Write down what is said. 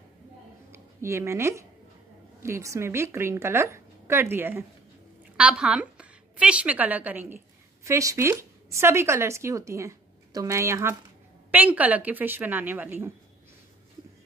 ये मैंने लीव्स में भी ग्रीन कलर कर दिया है। अब हम फिश में कलर करेंगे। फिश भी सभी कलर्स की होती हैं, तो मैं यहाँ पिंक कलर की फिश बनाने वाली हूँ।